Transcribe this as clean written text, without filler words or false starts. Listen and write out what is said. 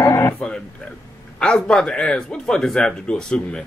I was about to ask, what the fuck does that have to do with Superman?